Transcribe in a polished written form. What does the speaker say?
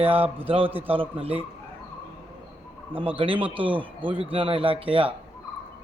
ಭದ್ರಾವತಿ ತಾಲೂಕಿನಲ್ಲಿ ನಮ್ಮ ಗಣಿ ಮತ್ತು ಭೂವಿಜ್ಞಾನ ಇಲಾಖೆಯ.